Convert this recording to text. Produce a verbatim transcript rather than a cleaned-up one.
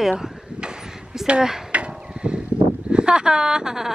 Instead of.